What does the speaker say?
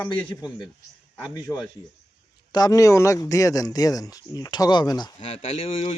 আমি এসে ফোন দেন, আপনি সব আসিয়ে। তা আপনি ওনাকে দিয়ে দেন, দিয়ে দেন, ঠকা হবে না। হ্যাঁ, তাহলে ওই।